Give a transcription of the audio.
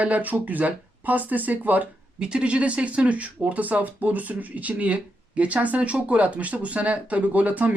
Çok güzel. Pas desek var. Bitirici de 83. Orta saha futbolcusu için iyi. Geçen sene çok gol atmıştı. Bu sene tabii gol atamıyor.